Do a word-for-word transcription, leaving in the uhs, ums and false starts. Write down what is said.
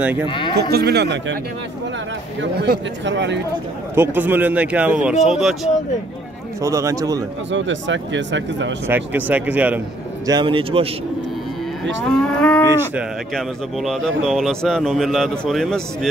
Kam. to'qqiz milliondan kam. to'qqiz milliondan kami bor. Savdochi? Savdo qancha bo'ldi? Savdo sakkiz, sakkizdan oshib. sakkiz, sakkiz yarim. Jami nechi bosh? beshta. beshta akamizda bo'ladi. Xudo xolasa nomerlarni so'raymiz.